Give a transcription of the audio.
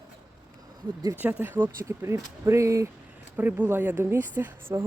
От, дівчата, хлопчики, прибула я до місця свого.